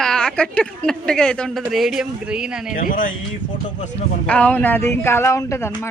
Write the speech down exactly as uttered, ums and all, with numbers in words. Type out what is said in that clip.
ఆకట్టుకున్నట్టుగా అయితే ఉంటుంది radium green అనేది. కెమెరా ఈ ఫోటో కోసమే కొనుక్కో. అవును, అది ఇంకా అలా ఉంటుంది అనమాట.